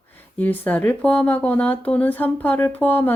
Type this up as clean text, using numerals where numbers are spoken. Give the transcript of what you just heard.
14를 포함하거나 또는 38을 포함하는.